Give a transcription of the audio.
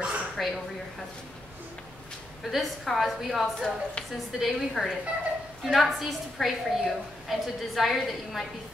To pray over your husband. For this cause we also, since the day we heard it, do not cease to pray for you and to desire that you might be